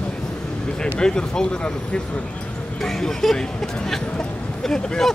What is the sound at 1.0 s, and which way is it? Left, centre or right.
Speech, centre.